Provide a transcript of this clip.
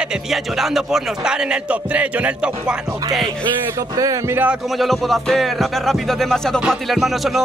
De día llorando por no estar en el top 3, yo en el top 1, ok. Top 3, mira cómo yo lo puedo hacer. Rápido, rápido, demasiado fácil, hermano, eso no.